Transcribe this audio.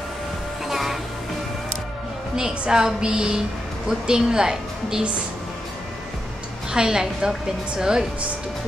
Next, I'll be putting like this highlighter pencil. It's to